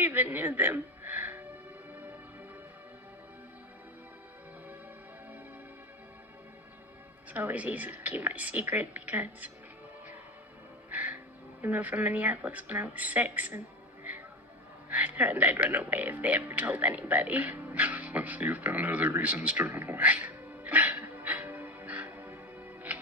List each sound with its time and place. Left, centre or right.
0.0 s a woman's voice: right
7.3 s speech: right
10.9 s music: right
11.6 s speech: right
14.9 s speech: right
19.6 s music: right